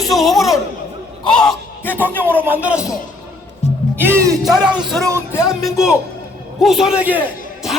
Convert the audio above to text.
후보를 꼭 대통령으로 만들어서 이 자랑스러운 대한민국 후손에게.